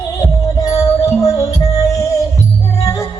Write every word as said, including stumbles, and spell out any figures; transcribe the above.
รอดาวร่วงใน รัก